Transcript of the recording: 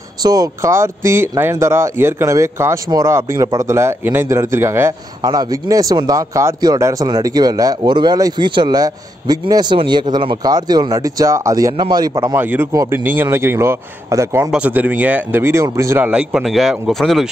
So Karthi Nayanthara ஏற்கனவே காஷ்மோரா அப்படிங்கிற படத்தில் இணைந்து நடித்திருக்காங்க. ஆனால் விக்னேஷ் சிவன் தான் கார்த்தியோட டைரக்ஷனில் நடிக்கவே இல்லை. ஒருவேளை ஃபியூச்சரில் விக்னேஷ் சிவன் இயக்கத்தில் நம்ம கார்த்தியோட நடித்தா அது என்ன மாதிரி படமாக இருக்கும் அப்படின்னு நீங்கள் நினைக்கிறீங்களோ அதை கமெண்ட் பாக்ஸில் தெரிவிங்க. இந்த வீடியோ உங்களுக்கு பிடிச்சினா லைக் பண்ணுங்கள், உங்கள் ஃப்ரெண்ட்ஸுகளுக்கு.